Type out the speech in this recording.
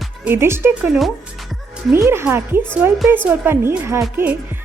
ಇದಿಷ್ಟಕ್ಕೂ ನೀರು ಹಾಕಿ, ಸ್ವಲ್ಪ ಸ್ವಲ್ಪ ನೀರು ಹಾಕಿ.